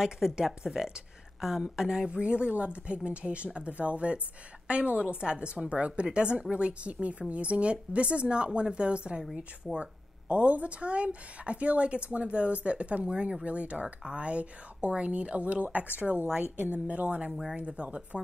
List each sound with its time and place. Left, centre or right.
0.0 s speech: centre
2.0 s a woman's voice: right
16.5 s a woman's voice: right
16.8 s speech: right